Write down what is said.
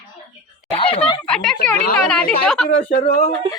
ಪಟಾಕಿ ಹೊಡಿತಾವ ನಾನು. ಶರು.